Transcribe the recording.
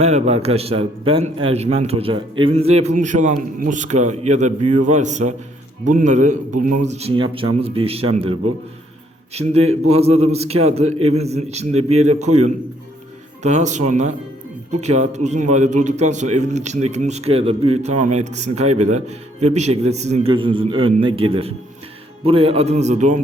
Merhaba arkadaşlar, ben Ercüment Hoca. Evinize yapılmış olan muska ya da büyü varsa bunları bulmamız için yapacağımız bir işlemdir bu. Şimdi bu hazırladığımız kağıdı evinizin içinde bir yere koyun. Daha sonra bu kağıt uzun vade durduktan sonra evin içindeki muska ya da büyü tamamen etkisini kaybeder ve bir şekilde sizin gözünüzün önüne gelir. Buraya adınızı, doğum